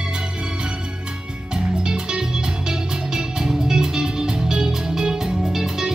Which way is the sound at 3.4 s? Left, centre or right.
Centre.